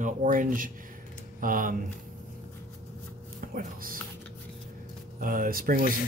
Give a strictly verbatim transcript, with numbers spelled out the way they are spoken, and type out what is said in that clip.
Orange. Um, what else? Uh, spring was.